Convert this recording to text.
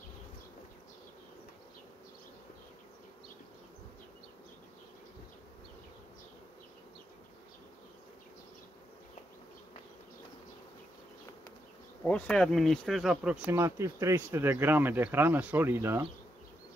O să-i administrez aproximativ 300 de grame de hrană solidă.